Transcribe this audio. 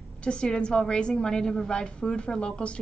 To students while raising money to provide food for local students.